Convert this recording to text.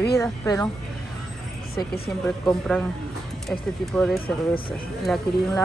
Bebidas, pero sé que siempre compran este tipo de cervezas. La Kirin.